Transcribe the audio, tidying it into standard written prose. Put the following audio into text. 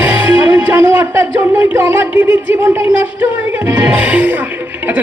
আর ওই জানোয়ারটার জন্যই তো আমার দিদির জীবনটাই নষ্ট হয়ে গেছে। আচ্ছা।